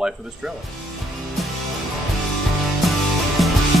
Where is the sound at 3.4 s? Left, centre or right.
Centre.